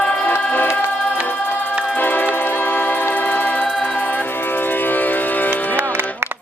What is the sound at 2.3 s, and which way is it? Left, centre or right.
Music, left.